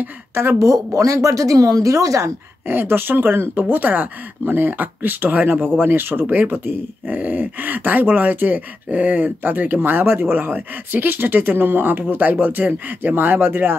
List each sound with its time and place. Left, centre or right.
0.0 s a woman's voice: right
0.6 s speech: right
2.7 s speech: right